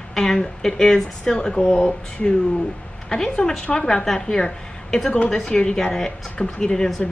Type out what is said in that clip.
And it is still a goal to, I didn't so much talk about that here. It's a goal this year to get it completed and